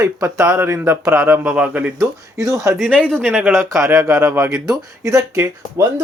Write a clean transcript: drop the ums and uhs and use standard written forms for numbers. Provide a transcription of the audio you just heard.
26ರಿಂದ ಪ್ರಾರಂಭವಾಗಲಿದ್ದು, ಇದು 15 ದಿನಗಳ ಕಾರ್ಯಾಗಾರವಾಗಿದ್ದು, ಇದಕ್ಕೆ ಒಂದು.